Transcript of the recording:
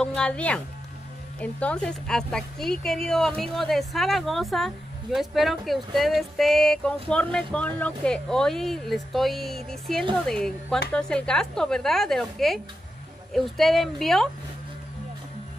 Don Adrián. Entonces, hasta aquí, querido amigo de Zaragoza, yo espero que usted esté conforme con lo que hoy le estoy diciendo de cuánto es el gasto, ¿verdad? De lo que usted envió.